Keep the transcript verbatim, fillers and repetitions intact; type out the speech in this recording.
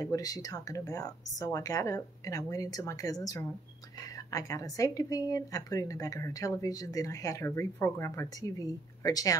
What is she talking about? So I got up and I went into my cousin's room. I got a safety pin. I put it in the back of her television. Then I had her reprogram her T V, her channel.